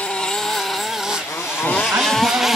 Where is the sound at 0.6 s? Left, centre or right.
Centre.